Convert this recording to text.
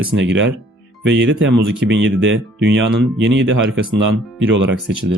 Listesine girer ve 7 Temmuz 2007'de dünyanın yeni 7 harikasından biri olarak seçilir.